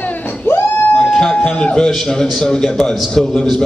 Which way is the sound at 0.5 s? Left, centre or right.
Left.